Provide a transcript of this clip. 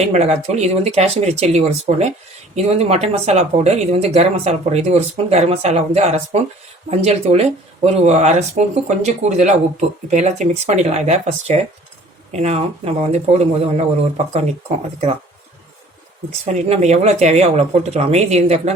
மிளகாத்தூள், இது வந்து காஷ்மீரி சில்லி ஒரு ஸ்பூனு, இது வந்து மட்டன் மசாலா பவுடர், இது வந்து கரம் மசாலா பவுடர், இது ஒரு ஸ்பூன், கரம் மசாலா வந்து அரை ஸ்பூன், மஞ்சள் தூள் ஒரு அரை ஸ்பூனுக்கு கொஞ்சம் கூடுதலாக உப்பு. இப்போ எல்லாத்தையும் மிக்ஸ் பண்ணிக்கலாம் இதை ஃபஸ்ட்டு. ஏன்னா நம்ம வந்து போடும்போது நல்லா ஒரு ஒரு பக்கம் நிற்கும், அதுக்கு தான் மிக்ஸ் பண்ணிவிட்டு நம்ம எவ்வளோ தேவையோ அவ்வளோ போட்டுக்கலாம். மீதி இருந்தால் கூட.